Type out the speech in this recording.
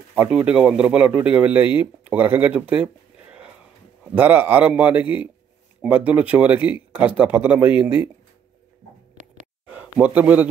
అటు ఇటుగా 100 రూపాయలు అటు ఇటుగా వెళ్ళాయి. ఒక రకంగా చెప్తే ధర ఆరంభానికి మధ్యలో చివరికి కాస్త పతనమయ్యింది. మొత్తం మీద.